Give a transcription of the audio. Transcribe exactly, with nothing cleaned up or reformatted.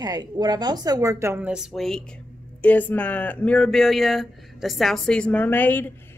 Okay, what I've also worked on this week is my Mirabilia, the South Seas Mermaid.